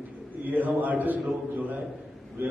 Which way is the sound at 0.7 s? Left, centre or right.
Right.